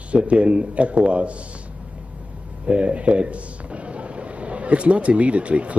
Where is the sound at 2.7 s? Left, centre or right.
Right.